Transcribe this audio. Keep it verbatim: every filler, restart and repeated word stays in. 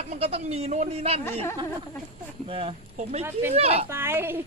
มันก็ต้องมีโน่นนี่นั่นอีกนะผมไม่ ค่อยเป็น เชื่อ ค่อยไป